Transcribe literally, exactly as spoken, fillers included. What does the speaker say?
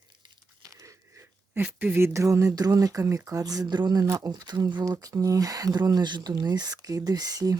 F P V дрони, дрони камікадзе, дрони на оптовому волокні, дрони ждуни, скиди всі.